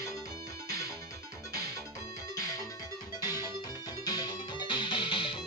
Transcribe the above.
(no speech)